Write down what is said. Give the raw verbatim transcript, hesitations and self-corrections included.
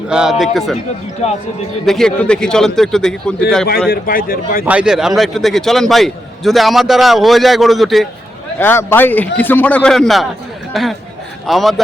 আহ, দেখতেছেন? দুইটা আছে, দেখি। দেখি একটু দেখি, চলেন তো একটু দেখি কোন দুটা আপনারা- বাইদের বাইদের। ভাইদের আমরা একটু দেখি, চলেন ভাই, যদি আমার দ্বারা হয়ে যায় গরু দুটি। হ্যাঁ ভাই, কিছু মনে করেন না আমার।